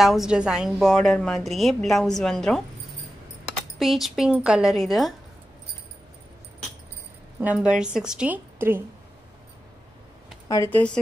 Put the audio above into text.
Blouse design border மாதிரியே blouse வந்துடும். Peach pink colour இது. நம்பர் 63. அடுத்து.